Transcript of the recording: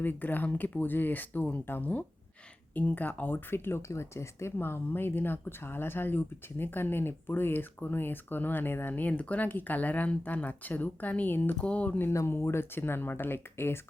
విగ్రహంకి పూజ చేస్తూ ఉంటాము. ఇంకా అవుట్ఫిట్లోకి వచ్చేస్తే మా అమ్మ ఇది నాకు చాలాసార్లు చూపించింది, కానీ నేను ఎప్పుడూ వేసుకోను వేసుకోను అనేదాన్ని. ఎందుకో నాకు ఈ కలర్ అంతా నచ్చదు, కానీ ఎందుకో నిన్న మూడ్ వచ్చిందనమాట, లైక్.